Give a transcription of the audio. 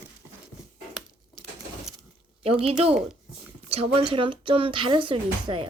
여기도 저번처럼 좀 다를 수도 있어요.